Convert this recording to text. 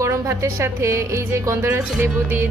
গরম ভাতের সাথে এই যে গন্ধরাজ লেবু দিয়ে।